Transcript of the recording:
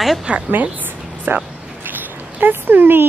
My apartment. So it's neat.